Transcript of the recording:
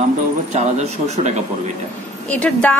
দামটা পড়বে 4600 টাকা পড়বে এটা। এটার দাম।